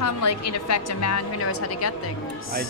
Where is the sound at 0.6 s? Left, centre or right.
Left.